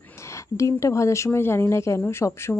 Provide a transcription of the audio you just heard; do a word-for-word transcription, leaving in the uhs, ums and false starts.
ডিমটা ভাজার সময় জানি না কেন সবসময়।